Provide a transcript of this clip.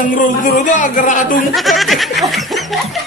Ang rudo, agradong.